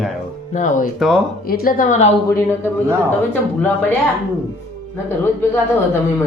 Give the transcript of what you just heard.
આવ્યો. ના હોય. તો? એટલે તમારે આવવું પડ્યું, નકર મેં કીધું તમે ચમ ભૂલા પડ્યા? નકર રોજ ભેગા થો તમે.